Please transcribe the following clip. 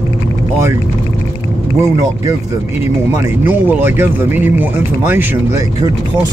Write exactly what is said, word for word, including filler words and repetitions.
I will not give them any more money, nor will I give them any more information that could possibly